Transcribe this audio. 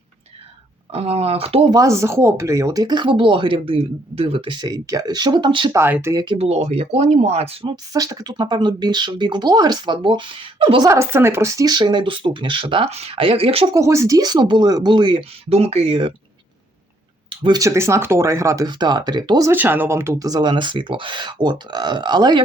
Хто вас захоплює, от яких ви блогерів дивитеся, що ви там читаєте, які блоги, яку анімацію. Ну, все ж таки тут, напевно, більше в бік блогерства, бо зараз це найпростіше і найдоступніше. Да? А якщо в когось дійсно були думки вивчитись на актора і грати в театрі, то, звичайно, вам тут зелене світло. От. Але